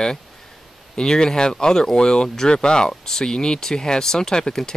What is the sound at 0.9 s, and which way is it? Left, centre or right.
Speech, centre.